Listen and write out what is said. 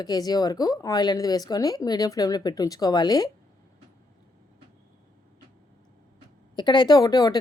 KG వరకు oil అనేది వేసుకొని మీడియం ఫ్లేమ్లో పెట్టి ఉంచుకోవాలి. ఇక్కడైతే ఒకటి ఒకటి.